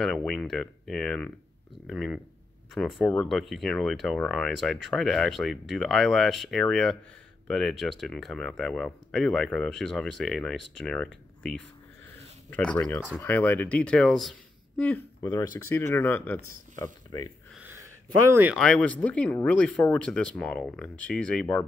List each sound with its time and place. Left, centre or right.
0.0 s speech: centre
12.5 s speech: centre
17.6 s speech: centre